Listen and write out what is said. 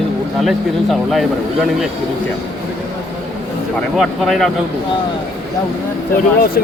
നല്ല എക്സ്പീരിയൻസ് ആണ്. ഉള്ള കാര്യം പറയാം, ഒരു എക്സ്പീരിയൻസ് ആണ്. പറയുമ്പോൾ വട്ടത്തറയിൽ ആൾക്കാർ പോകും. ഒരു പ്രാവശ്യം.